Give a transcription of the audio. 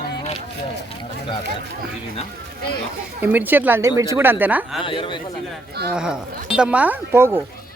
ఈ మిర్చి ఎట్లా అండి? మిర్చి కూడా అంతేనా? ఆహా. ఎంతమ్మా పోగు?